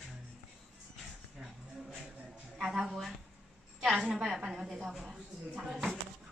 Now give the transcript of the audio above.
A thau khou e. Kya la sina pai pa ni ma te thau khou e.